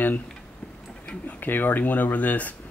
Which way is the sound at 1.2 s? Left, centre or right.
Left.